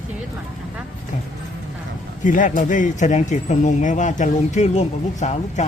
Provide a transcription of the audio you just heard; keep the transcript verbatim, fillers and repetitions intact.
ชีวิตใหม่นะคะ ครับ ค่ะ ทีแรกเราได้แสดงเจตจำนงไหมว่าจะลงชื่อร่วมกับลูกสาวลูกชาย